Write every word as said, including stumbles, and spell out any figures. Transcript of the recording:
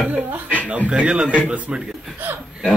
ನಾವು ಕರೆಯಲ್ಲ ಅಂತ ಪ್ರೆಸ್ ಮೀಟ್ಗೆ.